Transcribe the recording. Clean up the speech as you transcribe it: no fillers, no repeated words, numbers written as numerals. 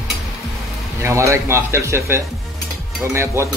ये हमारा एक मास्टर शेफ है, तो मैं बहुत।